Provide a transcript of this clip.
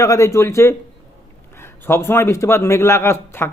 জায়গাতেই চলছে। সবসময় বৃষ্টিপাত, মেঘলা আকাশ থাকে।